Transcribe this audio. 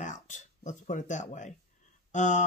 Out. Let's put it that way.